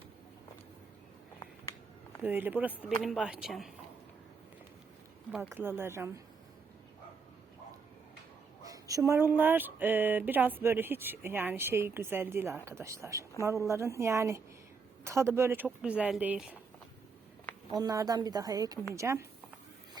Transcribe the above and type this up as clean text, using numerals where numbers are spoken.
Böyle burası benim bahçem. Baklalarım. Şu marullar biraz böyle hiç yani şeyi güzel değil arkadaşlar. Marulların yani tadı böyle çok güzel değil. Onlardan bir daha ekmeyeceğim.